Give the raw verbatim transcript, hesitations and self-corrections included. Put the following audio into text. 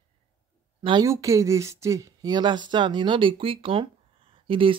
Na U K e dey stay, you understand? E no dey quick come. E dey.